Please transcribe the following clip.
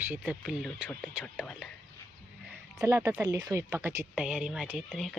म्हशीचं पिल्लू छोटं छोटंवालं. चला, आता चालली स्वयंपाकाची तयारी माझी. तर हे.